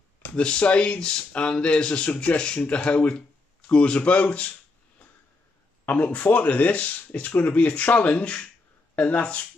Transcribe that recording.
The sides, and there's a suggestion to how it goes about. I'm looking forward to this. It's going to be a challenge, and that's